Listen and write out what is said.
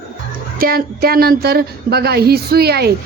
त्यानंतर बघा ही सुई आहे.